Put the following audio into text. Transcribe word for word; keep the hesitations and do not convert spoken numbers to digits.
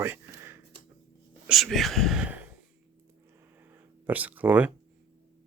Ой. Собі. Персик, лови.